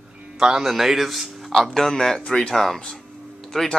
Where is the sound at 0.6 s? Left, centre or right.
Centre.